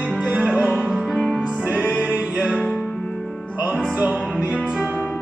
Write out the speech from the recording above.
Ikke om du ser igjen han som ni.